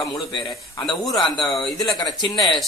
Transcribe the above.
முழு பேரு. அந்த ஊர் அந்த இதுல இருக்கிற சின்ன.